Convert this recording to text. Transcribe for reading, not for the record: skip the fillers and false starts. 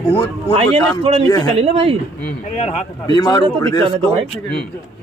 भूतपूर्व काम किए हैं। बीमारू प्रदेश को।